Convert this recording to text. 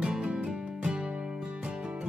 (no speech)